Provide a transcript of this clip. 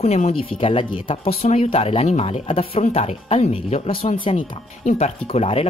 Alcune modifiche alla dieta possono aiutare l'animale ad affrontare al meglio la sua anzianità. In particolare, la